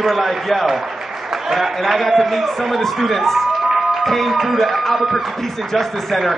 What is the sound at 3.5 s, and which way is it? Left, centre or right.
Music, centre.